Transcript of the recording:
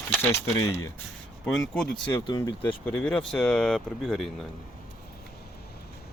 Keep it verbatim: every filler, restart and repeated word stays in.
Вся історія є. По VIN-коду цей автомобіль теж перевірявся, пробіг оригінальний.